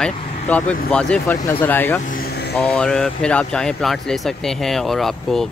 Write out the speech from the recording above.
तो आपको एक वाज़ेह फ़र्क नज़र आएगा और फिर आप चाहें प्लांट्स ले सकते हैं और आपको।